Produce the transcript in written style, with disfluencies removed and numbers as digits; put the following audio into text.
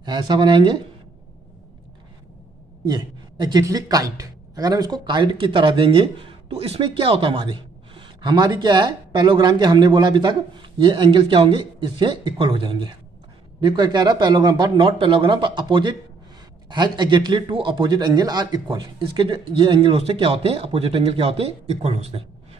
ऐसा बनाएंगे, ये एग्जैक्टली काइट। अगर हम इसको काइट की तरह देंगे तो इसमें क्या होता है, हमारी क्या है पैरेललोग्राम के, हमने बोला अभी तक ये एंगल्स क्या होंगे, इससे इक्वल हो जाएंगे। देखो क्या कह रहा है, parallelogram but not parallelogram opposite has exactly two opposite angle are equal. इसके जो ये एंगल होते क्या होते हैं, अपोजिट एंगल क्या होते हैं, इक्वल होते हैं।